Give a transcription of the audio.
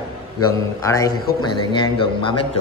Gần ở đây thì khúc này là ngang gần 3,5 m.